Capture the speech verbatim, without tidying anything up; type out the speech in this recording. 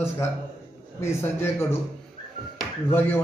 नमस्कार, मी संजय कडू, विभागीय.